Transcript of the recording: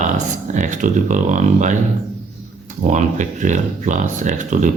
Plus x to the power one by one factorial plus x to the